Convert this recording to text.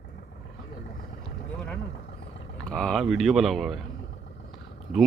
हाँ हाँ, वीडियो बनाऊंगा मैं।